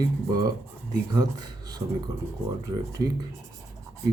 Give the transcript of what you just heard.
বা দ্বিঘাত সমীকরণ, কোয়াড্রেটিক।